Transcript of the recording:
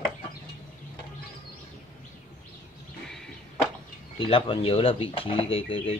Khi lắp vào nhớ là vị trí cái.